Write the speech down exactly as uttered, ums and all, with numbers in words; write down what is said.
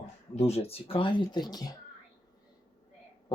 Дуже цікаві такі.